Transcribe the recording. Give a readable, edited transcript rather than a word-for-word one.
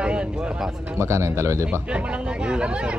Magkano yung 2,000?